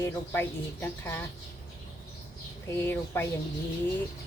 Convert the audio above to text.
ลงไปอีกนะคะ เทลงไปอย่างนี้